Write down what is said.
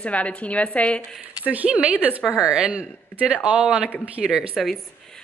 Nevada Teen USA. So he made this for her and did it all on a computer. So he's